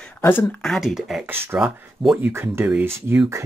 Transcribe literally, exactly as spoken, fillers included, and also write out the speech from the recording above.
As an added extra, what you can do is you can